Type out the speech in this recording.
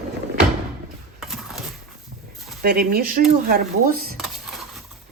Перемішую гарбуз.